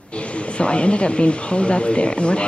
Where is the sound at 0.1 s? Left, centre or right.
Left.